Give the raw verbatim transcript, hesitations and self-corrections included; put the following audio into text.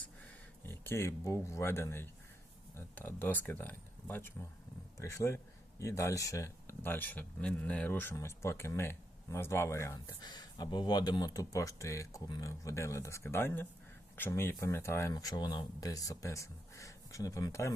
який був введений е, та, до скидання. Бачимо, прийшли і далі, далі ми не рушимось, поки ми. У нас два варіанти. Або вводимо ту пошту, яку ми вводили до скидання, якщо ми її пам'ятаємо, якщо вона десь записана. Якщо не пам'ятаємо,